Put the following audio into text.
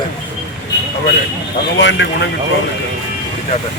അവരെ ഭഗവാന്റെ ഗുണം കിട്ടും അവർക്ക് കുടിച്ചാൽ തന്നെ.